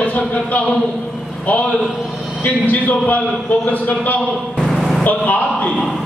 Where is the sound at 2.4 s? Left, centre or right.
Left.